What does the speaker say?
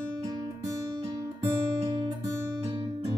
(no speech)